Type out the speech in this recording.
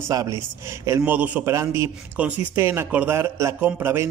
El modus operandi consiste en acordar la compra-venta.